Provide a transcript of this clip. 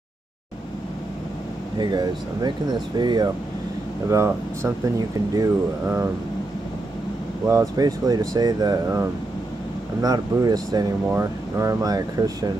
Hey guys, I'm making this video about something you can do. Well, it's basically to say that I'm not a Buddhist anymore, nor am I a Christian.